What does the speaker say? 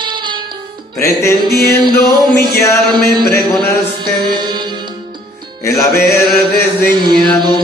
Pretendiendo humillarme pregonaste el haber desdeñado.